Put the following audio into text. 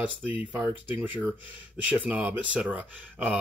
The fire extinguisher, the shift knob, etc.